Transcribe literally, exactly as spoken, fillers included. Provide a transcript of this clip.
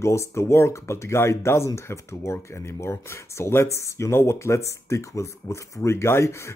Goes to work, but Guy doesn't have to work anymore. So let's, you know what, let's stick with, with Free Guy.